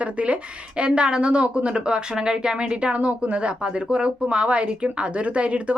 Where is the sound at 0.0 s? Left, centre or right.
Right.